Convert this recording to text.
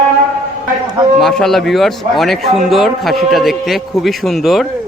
মাশাআল্লাহ ভিউয়ার্স, অনেক সুন্দর খাসিটা দেখতে, খুবই সুন্দর।